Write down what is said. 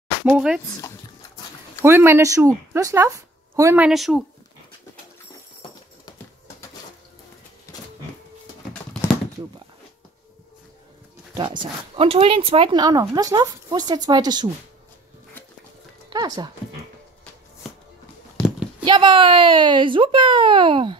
Moritz, hol meine Schuhe. Los, lauf. Hol meine Schuhe. Super. Da ist er. Und hol den zweiten auch noch. Los, lauf. Wo ist der zweite Schuh? Da ist er. Jawohl, super.